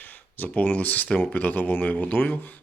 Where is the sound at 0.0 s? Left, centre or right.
Left.